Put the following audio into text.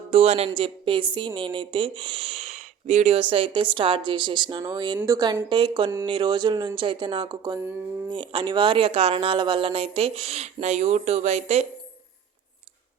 అని చెప్పేసి నేనైతే వీడియోస్ అయితే స్టార్ట్ చేసేసినాను. ఎందుకంటే కొన్ని రోజుల నుంచి అయితే నాకు కొన్ని అనివార్య కారణాల వల్లనైతే నా యూట్యూబ్ అయితే.